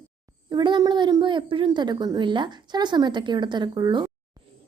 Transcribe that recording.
ഇവിടെ നമ്മൾ വരുമ്പോൾ എപ്പോഴും തിരക്കൊന്നുമില്ല, ചില സമയത്തൊക്കെ ഇവിടെ തിരക്കുള്ളൂ.